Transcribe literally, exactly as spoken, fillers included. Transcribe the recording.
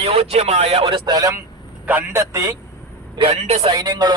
അനുയോജ്യമായ ഒരു സ്ഥലം കണ്ടെത്തി രണ്ട് സൈന്യങ്ങളും.